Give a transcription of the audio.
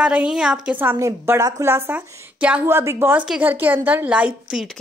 रहे हैं आपके सामने बड़ा खुलासा, क्या हुआ बिग बॉस के घर के अंदर लाइव फीड के।